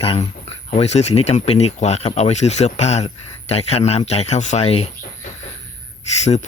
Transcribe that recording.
ตังค์เอาไว้ซื้อสิ่งที่จำเป็นดีกว่าครับ เอาไว้ซื้อเสื้อผ้าจ่ายค่าน้ำจ่ายค่าไฟ ซื้อ